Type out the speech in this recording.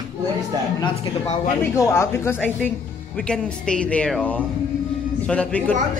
What is that? Nats Kidapawan. Can we go out? Because I think we can stay there, oh. So that we could.